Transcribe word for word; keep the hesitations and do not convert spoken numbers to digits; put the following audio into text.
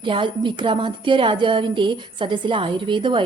വിക്രമാദിത്യ രാജാവിന്റെ സദസ്സിൽ ആയുർവേദ.